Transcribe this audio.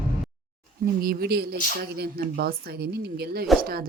ನಿಮ್ಗೆ ಈ ವಿಡಿಯೋ ಎಲ್ಲ ಇಷ್ಟ ಆಗಿದೆ ಅಂತ ನಾನು ಭಾವಿಸ್ತಾ ಇದ್ದೀನಿ. ನಿಮಗೆಲ್ಲ ಇಷ್ಟ ಆದರೆ.